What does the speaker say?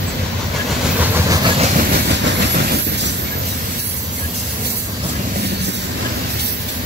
(no speech)